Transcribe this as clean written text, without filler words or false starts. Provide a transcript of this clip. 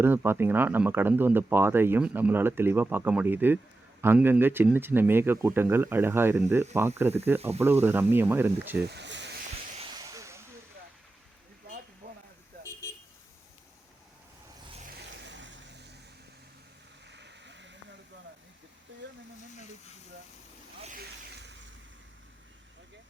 பார்த்தீங்கன்னா நம்ம கடந்து வந்த பாதையும் நம்மளால் தெளிவாக பார்க்க முடியுது. அங்கங்கே சின்ன சின்ன மேக கூட்டங்கள் அழகாக இருந்து பார்க்குறதுக்கு அவ்வளோ ஒரு ரம்மியமாக இருந்துச்சு.